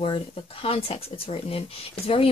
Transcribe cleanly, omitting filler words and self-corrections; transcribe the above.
Word, the context it's written in. It's very